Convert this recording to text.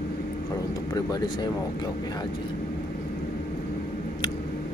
Kalau untuk pribadi saya mau oke-oke aja.